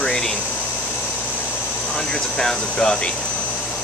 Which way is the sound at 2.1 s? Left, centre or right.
Centre.